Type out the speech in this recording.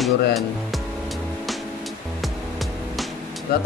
Siguro yan.